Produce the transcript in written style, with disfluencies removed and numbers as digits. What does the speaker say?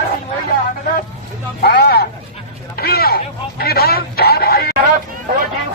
สิ่งหลายอย่างนะครับ เพื่อพี่น้องชาวไทยนะครับตัวจริง